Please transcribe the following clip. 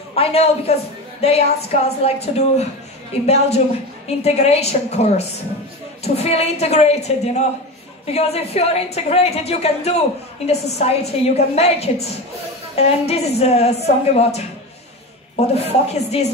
I know because they ask us like to do in Belgium integration course to feel integrated, you know. Because if you are integrated, you can do in the society, you can make it. And this is a song about what the fuck is this?